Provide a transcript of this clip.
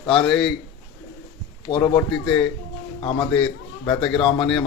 তার এই পরবর্তীতে আমাদের বেতাগী রহমানিয়া।